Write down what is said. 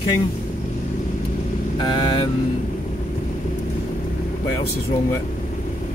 What else is wrong with it?